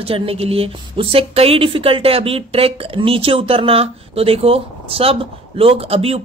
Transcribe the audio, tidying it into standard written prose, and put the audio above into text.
चढ़ने के लिए। उससे कई डिफिकल्ट है अभी ट्रैक नीचे उतरना। तो देखो सब लोग अभी।